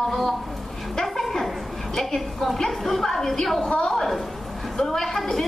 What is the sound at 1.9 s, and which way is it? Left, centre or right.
A woman's voice, centre.